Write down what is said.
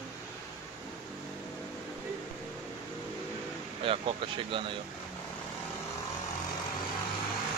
Olha a Coca chegando aí, ó.